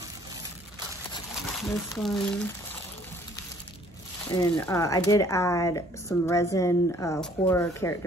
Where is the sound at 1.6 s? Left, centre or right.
Centre.